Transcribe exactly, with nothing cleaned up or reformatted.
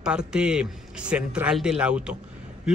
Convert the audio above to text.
Parte central del auto.